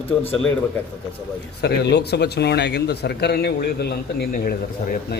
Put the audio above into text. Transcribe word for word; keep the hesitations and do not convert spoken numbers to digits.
ಒಂದು ಸಲಹೆ ಇಡಬೇಕಾಗ್ತದೆ ಸಲುವಾಗಿ. ಸರ್, ಲೋಕಸಭಾ ಚುನಾವಣೆ ಆಗಿಂದ ಸರ್ಕಾರನೇ ಉಳಿಯೋದಿಲ್ಲ ಅಂತ ನಿನ್ನೆ ಹೇಳಿದ್ದಾರೆ ಸರ್ ಯತ್ನ.